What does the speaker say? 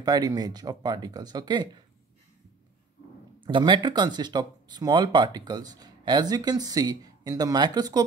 Image of particles. Okay, the matter consists of small particles. As you can see in the microscope.